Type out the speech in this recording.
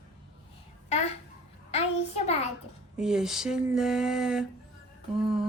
Ah, ay yeşil verdim. Yeşille.